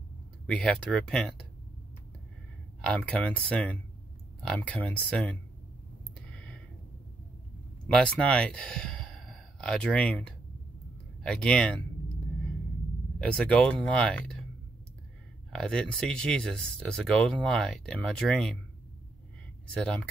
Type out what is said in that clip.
We have to repent. I'm coming soon. I'm coming soon. Last night, I dreamed again. It was a golden light. I didn't see Jesus. There was a golden light in my dream. He said, I'm